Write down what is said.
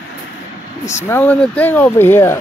He's smelling the thing over here.